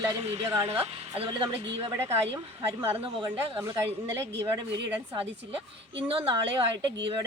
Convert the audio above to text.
എല്ലാവരും വീഡിയോ കാണുക. അതുപോലെ നമ്മുടെ ഗീവയുടെ കാര്യം ആരും മറന്നു പോകണ്ട. നമ്മൾ ഇന്നലെ ഗീവയുടെ വീഡിയോ ഇടാൻ സാധിച്ചില്ല. ഇന്നോ നാളെയോ ആയിട്ട് ഗീവയുടെ.